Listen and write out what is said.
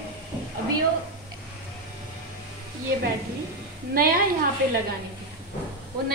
अभी ये बैटरी नया यहाँ पे लगाने का, वो।